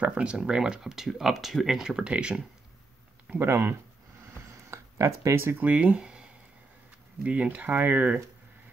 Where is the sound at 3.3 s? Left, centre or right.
Right; by 6.2 s centre.